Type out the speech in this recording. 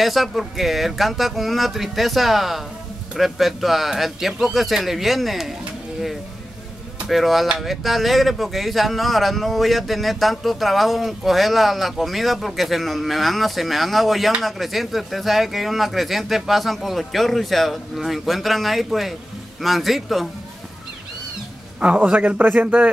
Esa porque él canta con una tristeza respecto al tiempo que se le viene, pero a la vez está alegre porque dice, ah, no, ahora no voy a tener tanto trabajo en coger la comida porque se me van a bollar una creciente. Usted sabe que hay una creciente, pasan por los chorros y se los encuentran ahí pues mansitos. Ah, o sea que el presidente.